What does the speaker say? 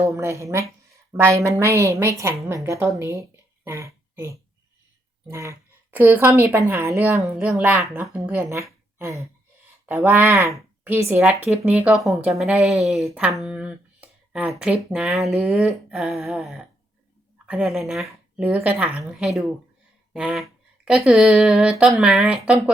มเลยเห็นไหมใบมันไม่แข็งเหมือนกับต้นนี้นะนี่ นะคือเขามีปัญหาเรื่องรากเนาะเพื่อนๆนะ แต่ว่าพี่ศรีรัตน์คลิปนี้ก็คงจะไม่ได้ทำคลิปนะหรือ เขาเรียกอะไรนะหรือกระถางให้ดู นะก็คือต้นไม้ต้นกล้วย